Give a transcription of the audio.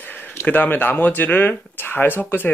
그 다음에 나머지를 잘 섞으세요.